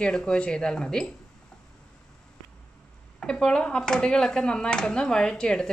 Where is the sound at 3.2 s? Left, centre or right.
Centre.